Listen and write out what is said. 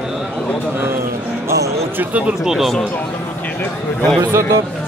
Очередь da turibdi odamlar. Bir soat.